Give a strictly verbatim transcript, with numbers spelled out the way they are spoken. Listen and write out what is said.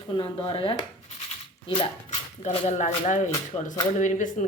దోరగా ఇలా గలగలలాడేలా వేయించుకోవాలి. సౌండ్ వినిపిస్తుంది.